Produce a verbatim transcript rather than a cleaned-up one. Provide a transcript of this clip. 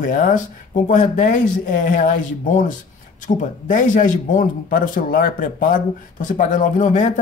reais, concorre a dez, é, reais de bônus, desculpa, dez reais de bônus para o celular pré-pago, então você paga nove reais e noventa.